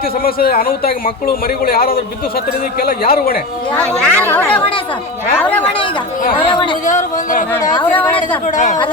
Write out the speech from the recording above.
ಸಮಸ್ಯೆ ಅನಾಹುತ ಆಗಿ ಮಕ್ಕಳು ಮರಿಗಳು ಯಾರಾದ್ರೂ ಬಿದ್ದು ಸತ್ತರೆ ಇದಕ್ಕೆಲ್ಲ ಯಾರು ಹೊಣೆ? ಅವರೇ ಹೊಣೆ ಸರ್, ಅವರೇ ಹೊಣೆ. ಈಗ ಅವರೇ ಹೊಣೆ, ಅವರೇ ಹೊಣೆ ಸರ್.